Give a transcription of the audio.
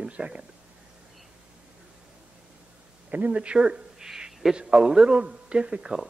Second. And in the church, it's a little difficult.